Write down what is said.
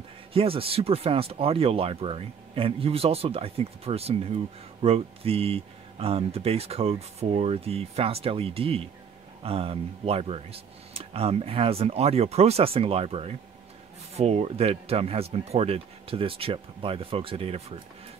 He has a super fast audio library, and he was also, I think, the person who wrote the base code for the FastLED libraries. Has an audio processing library for that has been ported to this chip by the folks at Adafruit.